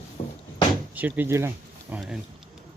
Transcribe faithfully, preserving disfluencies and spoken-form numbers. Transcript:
Short video lang. Oh, ayan.